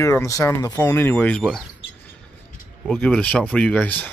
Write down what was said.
Hear it on the sound on the phone anyways, but we'll give it a shot for you guys.